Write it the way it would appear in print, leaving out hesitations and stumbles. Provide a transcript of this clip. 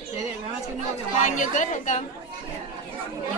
Grandma's gonna go get water. You good không con?